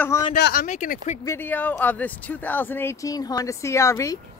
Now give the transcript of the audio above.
Honda. I'm making a quick video of this 2018 Honda CR-V.